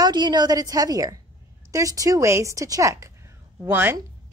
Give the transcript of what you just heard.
How do you know that it's heavier? There's two ways to check. One,